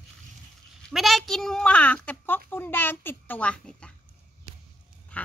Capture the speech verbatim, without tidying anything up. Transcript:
ไม่ได้กินหมากแต่พกปูนแดงติดตัวนี่จ้ะ